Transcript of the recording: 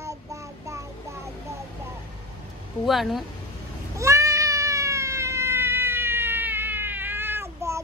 പോവാണ്.